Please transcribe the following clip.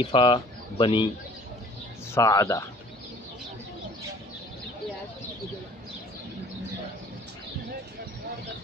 Bani Saada.